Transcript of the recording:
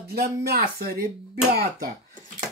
Для мяса, ребята.